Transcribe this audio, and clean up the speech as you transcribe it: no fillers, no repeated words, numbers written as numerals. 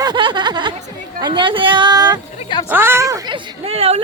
안녕하세요. 이렇게 아, 네.